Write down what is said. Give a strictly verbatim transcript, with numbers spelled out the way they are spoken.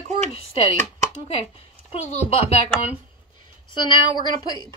Cord steady. Okay, let's put a little butt back on. So now we're gonna put